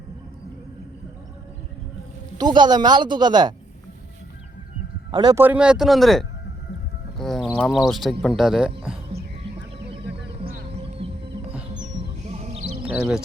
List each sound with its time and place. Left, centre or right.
2.4 s speech: centre
5.1 s a man's voice: centre
11.0 s music: right
12.9 s a man's voice: centre